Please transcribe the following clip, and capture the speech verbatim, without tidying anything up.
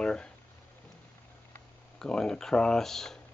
Going across.